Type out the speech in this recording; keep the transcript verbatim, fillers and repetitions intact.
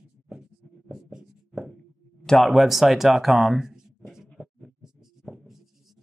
dot website dot com.